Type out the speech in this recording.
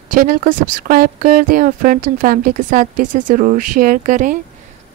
Channel को subscribe कर दें और friends and family के साथ भी इसे ज़रूर शेयर करें।